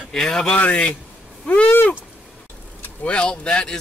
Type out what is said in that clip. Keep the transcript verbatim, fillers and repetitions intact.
Yeah, buddy. Woo! Well, that is.